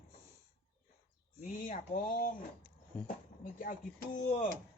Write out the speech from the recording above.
นี่อ่ะปอง มึงจะเอากี่ตัว